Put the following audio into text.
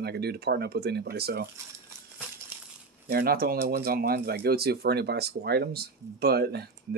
I could do to partner up with anybody. So they're not the only ones online that I go to for any bicycle items, but